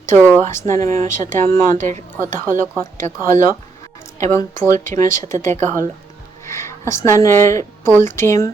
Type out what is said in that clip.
তো হাসনারা ম্যামের সাথে আমাদের কথা হলো, কন্ট্যাক্ট হলো এবং ফুল টিমের সাথে দেখা হলো। হাসনানের ফুল টিম।